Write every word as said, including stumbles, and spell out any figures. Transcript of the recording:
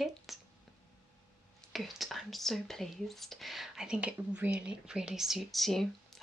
It? Good, I'm so pleased. I think it really, really suits you.